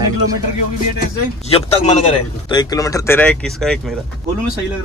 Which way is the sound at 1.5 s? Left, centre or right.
Left.